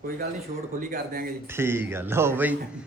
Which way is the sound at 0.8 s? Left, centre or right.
Right.